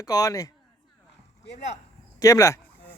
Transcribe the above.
กอร์นี่ เกมแล้ว เกมล่ะ